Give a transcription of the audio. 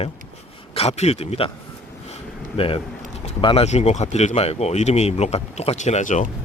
가필드입니다. 네, 만화 주인공 가필드 말고 이름이 물론 똑같긴 하죠.